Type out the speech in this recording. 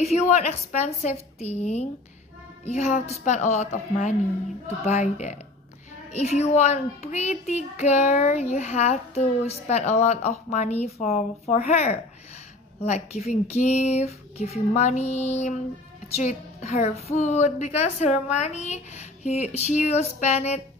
If you want expensive thing, you have to spend a lot of money to buy that. If you want pretty girl, you have to spend a lot of money for her. Like giving gift, giving money, treat her food, because her money she will spend it.